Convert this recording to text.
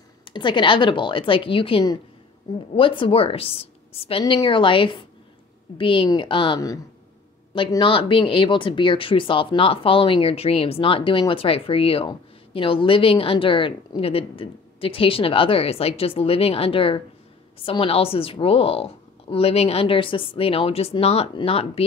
It's like inevitable. It's like you can, what's worse? Spending your life being, like not being able to be your true self, not following your dreams, not doing what's right for you, living under the dictation of others, like just living under someone else's rule, living under, just not